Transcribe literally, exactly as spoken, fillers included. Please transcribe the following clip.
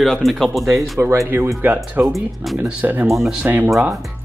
Up in a couple days, but right here we've got Toby. I'm gonna set him on the same rock.